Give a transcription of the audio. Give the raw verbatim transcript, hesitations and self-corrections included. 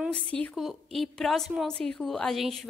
Um círculo e próximo ao círculo a gente